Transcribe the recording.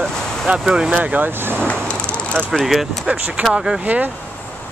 That building there, guys, that's pretty good. Bit of Chicago here.